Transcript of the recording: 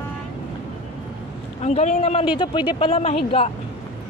Ang galing naman dito, pwede pala mahiga.